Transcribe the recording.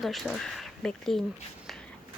Arkadaşlar, bekleyin.